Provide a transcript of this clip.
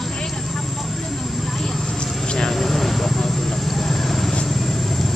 ញ៉ាំខ្ញុំបោះឲ្យទៅ។